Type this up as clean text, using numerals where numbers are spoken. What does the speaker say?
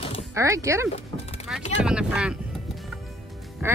All right, get him. Mark's doing the front. All